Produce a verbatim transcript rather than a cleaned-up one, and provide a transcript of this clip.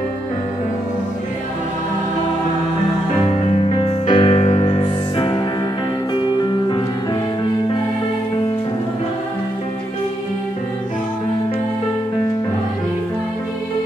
(no speech)